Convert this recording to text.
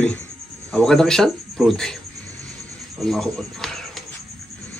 Awaka dakishan proti. Allahu Akbar.